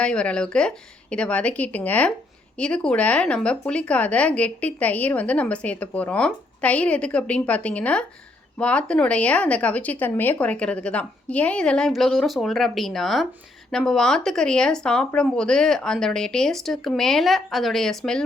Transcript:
வர அளவுக்கு இதை வதக்கிட்டுங்க. இது கூட நம்ம புளிக்காத கெட்டி தயிர் வந்து நம்ம சேர்த்த போகிறோம். தயிர் எதுக்கு அப்படின்னு பார்த்தீங்கன்னா, வாத்தினுடைய அந்த கவிச்சித்தன்மையை குறைக்கிறதுக்கு தான். ஏன் இதெல்லாம் இவ்வளோ தூரம் சொல்கிறேன் அப்படின்னா, நம்ம வாத்துக்கறியை சாப்பிடும்போது அதனுடைய டேஸ்ட்டுக்கு மேலே அதோடைய ஸ்மெல்.